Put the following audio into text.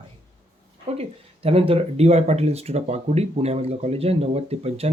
आहे. ओके. त्यानंतर DY Patil institute of Akurdi, पुण्यामधलं college आहे, 90 ते 95.